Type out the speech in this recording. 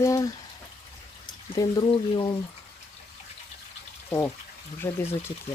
Це дендробіум. О, вже без етикетки.